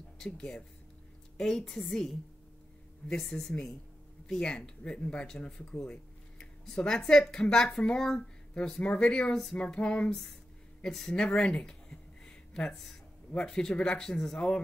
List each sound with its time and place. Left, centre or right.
0.2 s speech: centre
11.2 s a sound: centre
13.3 s speech: centre